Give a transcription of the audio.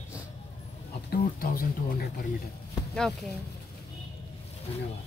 Up to 1200 per meter. Okay. धन्यवाद।